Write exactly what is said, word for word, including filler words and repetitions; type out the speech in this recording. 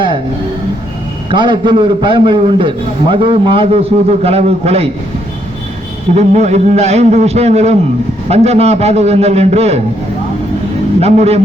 காலத்தில் ஒரு பழமொழி உண்டு, மது, மாது, சூது, களவு, கொலை. இது இந்த ஐந்து விஷயங்களும் பஞ்சமா பாதகங்கள் என்று நம்முடைய.